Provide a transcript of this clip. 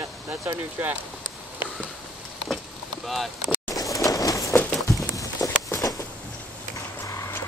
That's our new track. Bye.